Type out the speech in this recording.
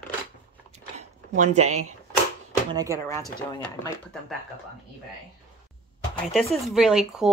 One day, when I get around to doing it, I might put them back up on eBay. All right, this is really cool.